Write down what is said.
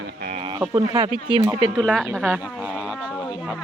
ขอบคุณค่ะพี่จิมที่เป็นธุระนะคะ นะครับ สวัสดีครับ